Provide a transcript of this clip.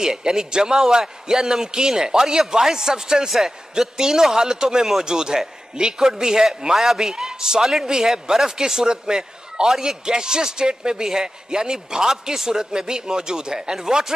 है, यानी जमा हुआ है या नमकीन है। और ये वाहिद सब्सटेंस है जो तीनों हालतों में मौजूद है, लिक्विड भी है, माया भी, सॉलिड भी है बर्फ की सूरत में, और ये गैसियस स्टेट में भी है, यानी भाप की सूरत में भी मौजूद है। And water.